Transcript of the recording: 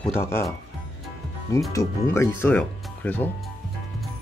보다가 문득 뭔가 있어요. 그래서.